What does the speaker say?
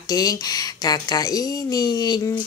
Aking kakainin.